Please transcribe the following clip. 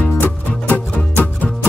(no speech)